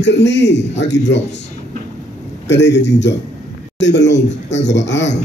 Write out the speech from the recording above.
Kyrni ha ki drugs ka dei ka jingjot. Dei ban long tang kaba ar.